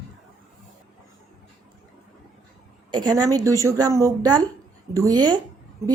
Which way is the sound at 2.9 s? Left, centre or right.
Centre.